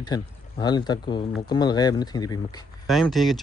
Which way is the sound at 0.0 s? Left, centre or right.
Centre.